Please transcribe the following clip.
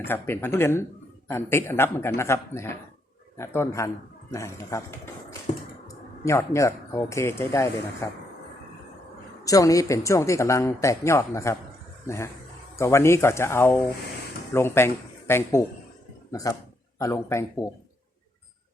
นะครับ เป็นพันธุ์ทุเรียนอันติดอันดับเหมือนกันนะครับนะฮะ นะต้นพันธุ์นะครับ ยอดเยิดโอเคใช้ได้เลยนะครับ ช่วงนี้เป็นช่วงที่กำลังแตกยอดนะครับนะฮะก็วันนี้ก็จะเอา ลงแปลงปลูกนะครับเอาลงแปลงปลูก